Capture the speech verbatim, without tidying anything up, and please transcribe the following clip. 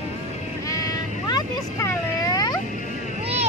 And what is color? Green.